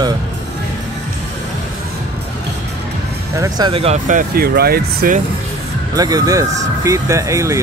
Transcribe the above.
It looks like they got a fair few rides here. Look at this, Feed the Alien.